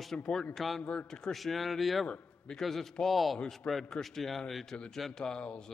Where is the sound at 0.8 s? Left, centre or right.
Centre.